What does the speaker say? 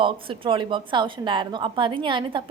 Trolley box ആവശ്യമുണ്ടായിരുന്നു. അപ്പോൾ അത് ഞാൻ തപ്പി.